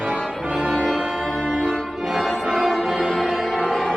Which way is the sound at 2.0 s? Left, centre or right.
Centre.